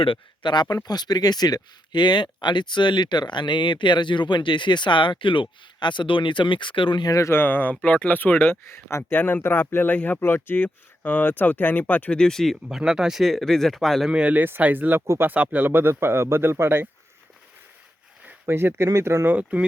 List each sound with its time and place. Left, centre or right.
0.4 s speech: left
6.6 s speech: left
7.2 s speech: left
7.4 s speech: left
8.6 s speech: left
12.2 s speech: centre
12.6 s speech: centre
14.1 s speech: centre
14.4 s speech: right
18.4 s speech: right
19.2 s speech: right